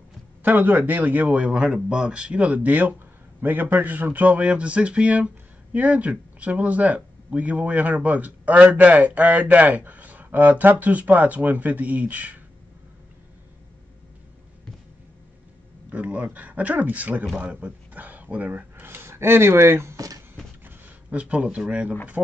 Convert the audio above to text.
Time to do our daily giveaway of $100. You know the deal. Make a purchase from 12 a.m. to 6 p.m. You're entered. Simple as that. We give away $100 every day, every day. Top two spots win 50 each. Good luck. I try to be slick about it, but whatever. Anyway, let's pull up the random.